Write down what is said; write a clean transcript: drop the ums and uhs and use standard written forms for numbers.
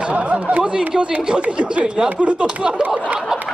巨人巨人巨人巨人ヤクルトスワローズ。